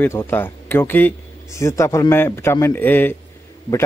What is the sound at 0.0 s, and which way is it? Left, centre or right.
A man's voice, centre.